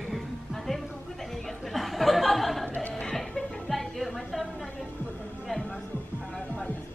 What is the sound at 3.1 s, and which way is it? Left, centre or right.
Music, centre.